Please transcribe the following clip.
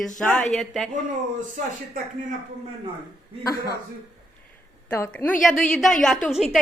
Приїжджаєте. Воно Саші так не напоминає. Він зразу. Так, ну я доїдаю, а то вже й.